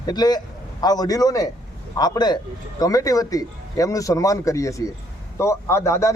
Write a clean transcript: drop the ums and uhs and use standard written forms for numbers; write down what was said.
એટલે આ વડીલોને આપણે કમિટી વતી એમનું સન્માન કરીએ છીએ. તો આ દાદાને.